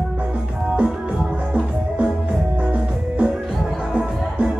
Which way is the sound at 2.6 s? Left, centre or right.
Right.